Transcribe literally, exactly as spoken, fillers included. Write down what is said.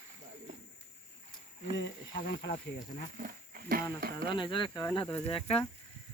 এই যে সাধারণ খেলা ঠিক আছে না? না না, সাধারণ এই জায়গায় খাওয়ায় না তো, যে একা।